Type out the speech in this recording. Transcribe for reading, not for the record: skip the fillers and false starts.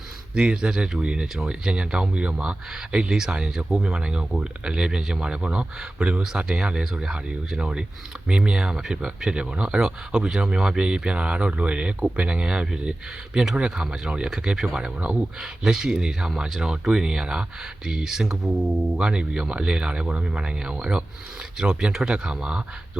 သိတဲ့လူတွေနဲ့ကျွန်တော်ရန်ရန်တောင်းပြီးတော့မှအဲ့လိပ်စာရင်ကျွန်တော်ကိုမြန်မာနိုင်ငံကိုအလည်ပြန်ချင်ပါတယ်ပေါ့နော်ဘယ်လိုမျိုးစာတင်ရလဲဆိုတဲ့ဟာတွေကိုကျွန်တော်တို့မေးမြန်းရမှာဖြစ်တယ်ပေါ့နော်အဲ့တော့ဟုတ်ပြီကျွန်တော်မြန်မာပြည်ပြန်လာတာတော့လွယ်တယ်ကိုဘယ်နိုင်ငံရဖြစ်စေပြန်ထွက်တဲ့ခါမှာကျွန်တော်တို့အခက်အခဲဖြစ်ပါတယ်ပေါ့နော်အခုလက်ရှိအနေထားမှာကျွန်တော်တွေ့နေရတာဒီစင်ကာပူကနေပြီးတော့မှအလည်လာတယ်ပေါ့နော်မြန်မာနိုင်ငံကို။အဲ့တော့ကျွန်တော်ပြန်ထွက်တဲ့ခါမှာသူ